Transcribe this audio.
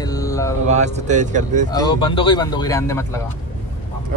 आवाज तो तेज कर दे। वो बंद हो गई, बंद हो गई, रहने दे, मत लगा।